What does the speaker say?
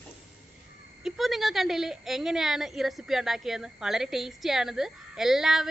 ഇപ്പോൾ നിങ്ങൾ കണ്ടില്ലേ എങ്ങനെയാണ് ഈ റെസിപ്പി ഉണ്ടാക്കിയതെന്ന്. വളരെ ടേസ്റ്റിയാണിത്. എല്ലാവരും.